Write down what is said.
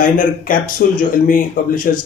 Liner capsule जो इल्मी publishers.